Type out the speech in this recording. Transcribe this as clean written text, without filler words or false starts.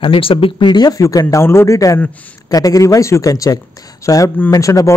And it's a big PDF. You can download it and category wise you can check. So I have mentioned about